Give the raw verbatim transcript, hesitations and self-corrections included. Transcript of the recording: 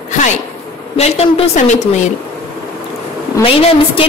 Hi, welcome to Sameeth Mayil. Maida biscuit.